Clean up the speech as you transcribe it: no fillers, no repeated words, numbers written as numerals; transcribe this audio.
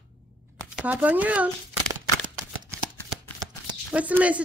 Pop on your own. What's the message?